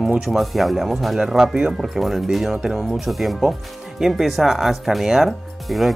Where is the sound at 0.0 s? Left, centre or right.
Centre.